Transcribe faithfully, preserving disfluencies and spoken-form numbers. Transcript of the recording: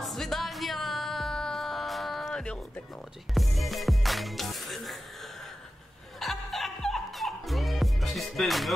Svidania! New technology. She spitting milk.